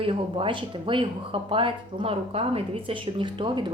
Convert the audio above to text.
Його бачите, ви його хапаєте двома руками, дивіться, щоб ніхто від